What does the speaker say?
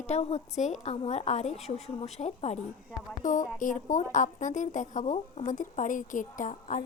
এটাও হচ্ছে আমার আরেক শ্বশুরমশাইয়ের বাড়ি। তো এরপর আপনাদের দেখাবো আমাদের বাড়ির গেটটা। আর।